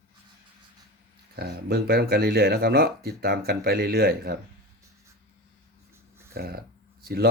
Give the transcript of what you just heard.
เบิ่งไปนำกันเรื่อยๆนะครับเนาะติดตามกันไปเรื่อยๆครับ ก็ สิเลาะ